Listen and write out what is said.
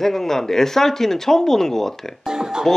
생각나는데 SRT는 처음 보는 것 같아. 뭔가.